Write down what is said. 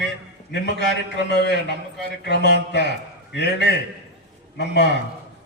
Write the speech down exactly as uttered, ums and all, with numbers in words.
ನಿಮ್ಮ ಕಾರ್ಯಕ್ರಮವೇ ನಮ್ಮ ಕಾರ್ಯಕ್ರಮ ಅಂತ ಹೇಳಿ ನಮ್ಮ.